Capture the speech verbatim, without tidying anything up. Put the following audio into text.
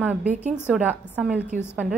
Baking soda சமையலுக்கு use பண்ணுற.